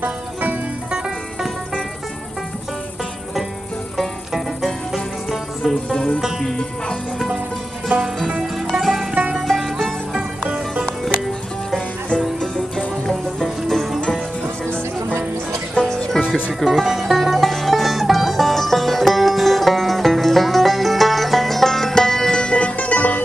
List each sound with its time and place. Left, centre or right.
0.0 s banjo: right
4.9 s music: centre
6.4 s music: centre
7.9 s music: right
8.8 s music: centre
10.5 s music: right
12.4 s music: centre
16.1 s music: centre
16.5 s music: centre; by 23.2 s left